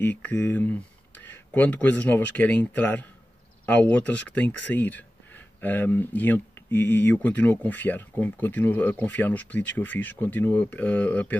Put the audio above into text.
E que quando coisas novas querem entrar, há outras que têm que sair. E eu continuo a confiar nos pedidos que eu fiz, continuo a pensar.